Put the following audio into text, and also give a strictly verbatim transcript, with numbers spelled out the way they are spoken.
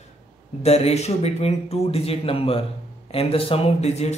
The ratio between two digit number and the sum of digits.